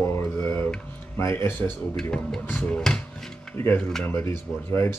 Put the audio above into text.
For my SS OBD1 board. So you guys remember these boards, right?